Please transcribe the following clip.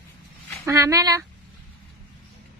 มาหาแม่แล้ว